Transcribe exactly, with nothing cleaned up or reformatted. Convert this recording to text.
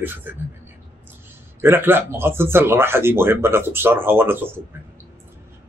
تماما يعني. يقول لك لا، منطقة الراحة دي مهمة، لا تكسرها ولا تخرج منها.